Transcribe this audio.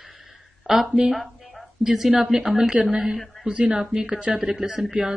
आपने जिस दिन आपने अमल करना है उस दिन आपने कच्चा अदरक, लहसुन, प्याज।